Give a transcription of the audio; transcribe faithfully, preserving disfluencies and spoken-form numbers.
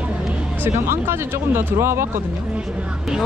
지금 안까지 조금 더 들어와 봤거든요.